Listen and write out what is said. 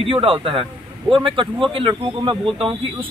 Video डालता है। और मैं कठुआ के लड़कों को मैं बोलता हूँ कि उस